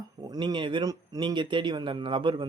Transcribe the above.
நீங்கள் தேடி வந்த அந்த நபர் வந்து.